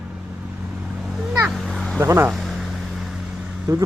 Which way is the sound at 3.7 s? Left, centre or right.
Right.